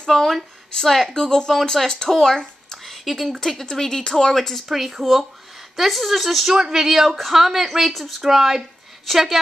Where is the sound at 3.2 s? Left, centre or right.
Centre.